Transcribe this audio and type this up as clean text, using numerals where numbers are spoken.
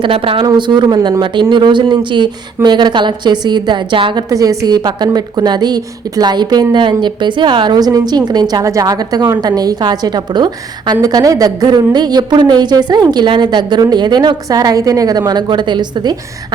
ఇంకా నా ప్రాణం ఉసూరుమందనమాట. ఇన్ని రోజుల నుంచి మీగడ కలెక్ట్ చేసి జాగ్రత్త చేసి పక్కన పెట్టుకున్నది ఇట్లా అయిపోయిందా అని చెప్పేసి ఆ రోజు నుంచి ఇంక నేను చాలా జాగ్రత్తగా ఉంటాను నెయ్యి కాచేటప్పుడు. అందుకనే దగ్గరుండి ఎప్పుడు నెయ్యి చేసినా ఇంక ఇలానే దగ్గరుండి ఏదైనా ఒకసారి అయితేనే కదా మనకు కూడా తెలుస్తుంది.